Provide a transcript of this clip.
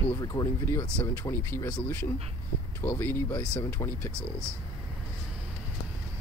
Of recording video at 720p resolution, 1280 by 720 pixels.